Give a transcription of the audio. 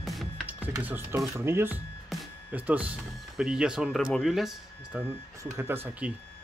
Así que esos son todos los tornillos. Estas perillas son removibles, están sujetas aquí.